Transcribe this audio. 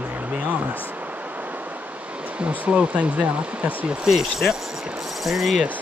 there, to be honest. It's gonna slow things down. I think I see a fish. Yep, there he is.